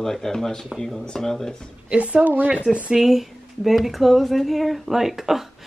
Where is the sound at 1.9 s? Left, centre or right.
Right.